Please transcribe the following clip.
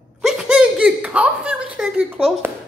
We can't get comfy. We can't get close.